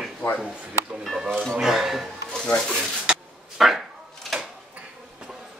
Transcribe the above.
Ouais. Philippe, on est là-bas. Ouais.